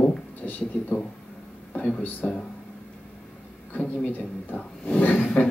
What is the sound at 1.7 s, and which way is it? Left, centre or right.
Speech, left.